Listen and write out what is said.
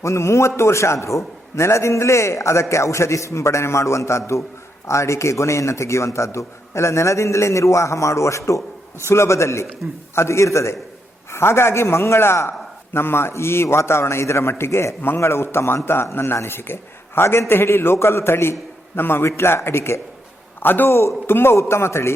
ಒಂದು 30 ವರ್ಷ ಆದರೂ ನೆಲದಿಂದಲೇ ಅದಕ್ಕೆ ಔಷಧಿ ಸಿಂಪಡಣೆ ಮಾಡುವಂಥದ್ದು, ಆ ಅಡಿಕೆ ಗೊನೆಯನ್ನು ತೆಗೆಯುವಂಥದ್ದು ಎಲ್ಲ ನೆಲದಿಂದಲೇ ನಿರ್ವಾಹ ಮಾಡುವಷ್ಟು ಸುಲಭದಲ್ಲಿ ಅದು ಇರ್ತದೆ. ಹಾಗಾಗಿ ಮಂಗಳ ನಮ್ಮ ಈ ವಾತಾವರಣ ಇದರ ಮಟ್ಟಿಗೆ ಮಂಗಳ ಉತ್ತಮ ಅಂತ ನನ್ನ ಅನಿಸಿಕೆ. ಹಾಗೆಂತ ಹೇಳಿ ಲೋಕಲ್ ತಳಿ ನಮ್ಮ ವಿಟ್ಲ ಅಡಿಕೆ ಅದು ತುಂಬ ಉತ್ತಮ ತಳಿ.